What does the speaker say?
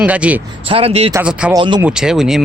가지 사람들이 다섯 타면 언동 못 해요, 그님.